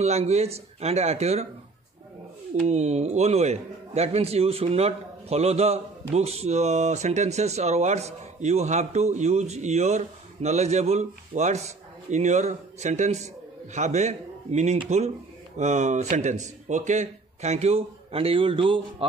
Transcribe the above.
Language and at your own way. That means you should not follow the books sentences or words. You have to use your knowledgeable words in your sentence, have a meaningful sentence. Okay, thank you, and you will do.